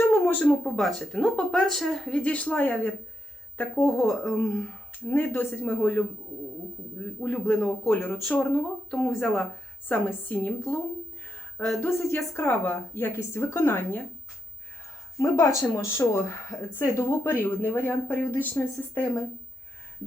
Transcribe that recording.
Що ми можемо побачити? Ну, по-перше, відійшла я від такого не досить мого улюбленого кольору чорного, тому взяла саме з синім тлом. Досить яскрава якість виконання. Ми бачимо, що це довгоперіодний варіант періодичної системи.